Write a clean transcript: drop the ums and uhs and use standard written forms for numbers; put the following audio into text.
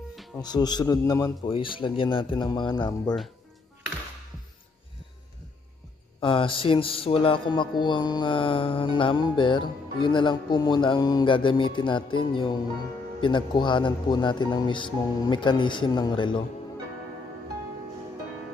Ang susunod naman po is lagyan natin ng mga number. Since wala akong makuhang number, yun na lang po muna ang gagamitin natin, yung pinagkuhanan po natin ng mismong mechanism ng relo.